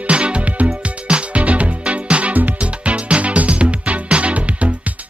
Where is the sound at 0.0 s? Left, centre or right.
Right.